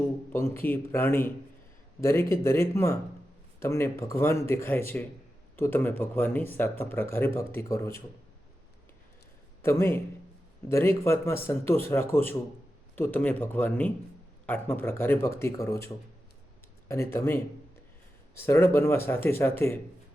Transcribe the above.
પંખી, પ્રાણી, દરેકે દરેકમાં તમને ભગવાન દેખાય છે, તો તમે ભગવાનની સાતમા પ્રકારે ભક્તિ કરો છો. તમે દરેક વાતમાં સંતોષ રાખો છો, તો તમે ભગવાનની આઠમા પ્રકારે ભક્તિ કરો છો. અને તમે સરળ બનવા સાથે સાથે.